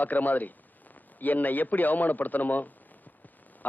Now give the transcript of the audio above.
பாக்குற மாதிரி என்னை எப்படி அவமானப்படுத்தணுமோ.